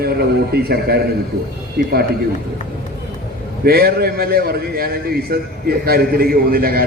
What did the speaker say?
Vote ഈ സർക്കാരിന് കിട്ടുമോ, ഈ പാർട്ടിക്ക് കിട്ടുമോ? വേറൊരു MLA പറഞ്ഞു, ഞാൻ എന്റെ വിശ കാര്യത്തിലേക്ക് പോകുന്നില്ല. കാരണം